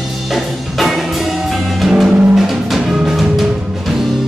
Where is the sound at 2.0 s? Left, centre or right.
Centre.